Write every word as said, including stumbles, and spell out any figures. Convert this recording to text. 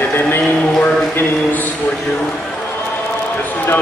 There have been many more beginnings for you. As you know.